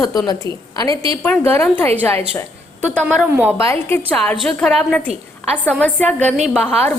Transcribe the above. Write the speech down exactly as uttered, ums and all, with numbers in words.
થતો નથી અને તે પણ ગરમ થઈ જાય છે, તો તમારો મોબાઈલ કે ચાર્જર ખરાબ નથી. આ સમસ્યા ઘરની બહાર.